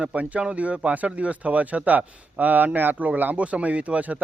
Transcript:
95 દિવસ, 65 દિવસ થવા છતાં અને આટલો લાંબો સમય વીતવા છતાં.